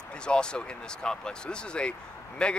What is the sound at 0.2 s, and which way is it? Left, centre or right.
Speech, centre.